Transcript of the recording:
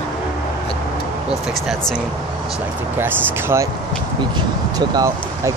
But we'll fix that soon. So like the grass is cut. We took out like